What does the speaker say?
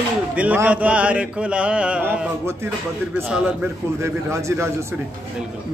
दिल का द्वार खुला। माँ भगवती और बद्री विशाल और मेरे कुलदेवी राजी राजेश्वरी। बिल्कुल।